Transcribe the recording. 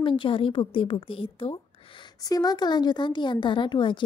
Mencari bukti-bukti itu? Simak kelanjutan di antara dua.